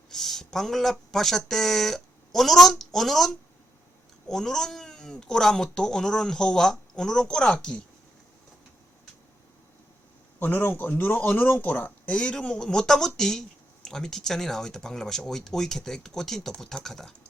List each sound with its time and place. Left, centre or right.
0.1 s speech: centre
10.4 s speech: left; by 17.2 s centre